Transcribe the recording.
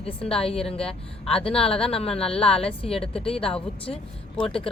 பிசுண்டு ஆகிருங்க. அதனால தான் நம்ம நல்லா அலசி எடுத்துட்டு இதை அவிச்சு போட்டுக்கிற.